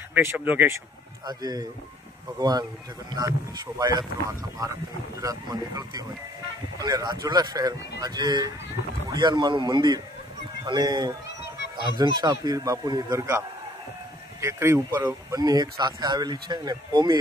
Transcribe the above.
બે શબ્દો કહેશો. આજે ભગવાન જગન્નાથની શોભાયાત્રા આખા ભારત અને ગુજરાતમાં નીકળતી હોય અને રાજુલા શહેરમાં આજે ખોડિયારમાનું મંદિર અને તાજનશાહ પીર બાપુની દરગાહ ટેકરી ઉપર બંને એક સાથે આવેલી છે અને કોમી.